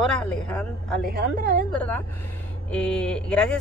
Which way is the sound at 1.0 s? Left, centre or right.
Right.